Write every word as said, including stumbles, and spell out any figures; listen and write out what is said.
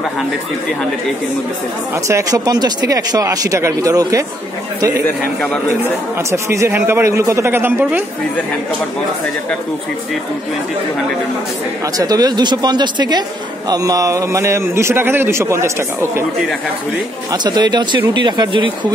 আমরা hundred fifty hundred এইটির মধ্যে সেল। আচ্ছা, একশো পঞ্চাশ থেকে একশো আশি টাকার ভিতর। ওকে, তো ফ্রিজের হ্যান্ড কাভার রয়েছে। আচ্ছা, ফ্রিজের হ্যান্ড কাভার এগুলো কত টাকা দাম পড়বে? ফ্রিজের হ্যান্ড কাভার বড় সাইজেরটা two fifty, two twenty, two hundred এর মধ্যে সেল। আচ্ছা, তবে দুশো পঞ্চাশ থেকে মানে দুশো টাকা থেকে দুশো পঞ্চাশ টাকা। ওকে, রুটি রাখার ঝুড়ি। আচ্ছা, তো এটা হচ্ছে রুটি রাখার ঝুড়ি, খুবই।